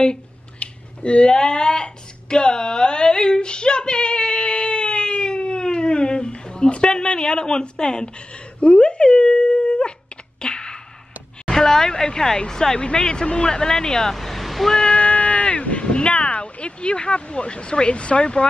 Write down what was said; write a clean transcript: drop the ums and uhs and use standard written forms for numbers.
Let's go shopping! And spend money I don't want to spend. Woo! Hello, okay, so we've made it to Mall at Millenia. Woo! Now, if you have watched, sorry, it's so bright.